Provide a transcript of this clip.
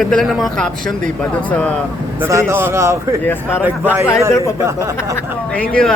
Ganda lang ng mga caption, di ba? Doon sa Natatawa nga ako eh. Yes, parang Black Rider Nag-viral eh. pa ba to? Thank you.